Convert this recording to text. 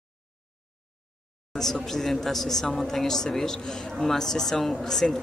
Sou presidente da Associação Montanhas de Saber, uma associação recentemente.